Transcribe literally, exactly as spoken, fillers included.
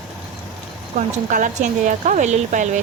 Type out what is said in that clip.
కొంచెం colour change అయ్యాక వెల్లుల్లిపాయలు.